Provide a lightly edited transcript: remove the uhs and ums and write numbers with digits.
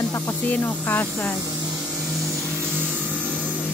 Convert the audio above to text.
Santa Cosino Casas.